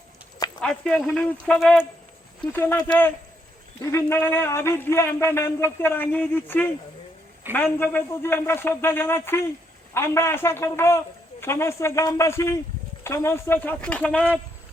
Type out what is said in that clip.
আজকে হোলি উৎসবের সূচনাতে বিভিন্ন রঙের আবির দিয়ে আমরা ম্যানগ্রোভকে রাঙিয়ে দিচ্ছি। ম্যানগ্রোভের প্রতি আমরা শ্রদ্ধা জানাচ্ছি। আমরা আশা করব সমস্ত গ্রামবাসী, সমস্ত ছাত্র সমাজ।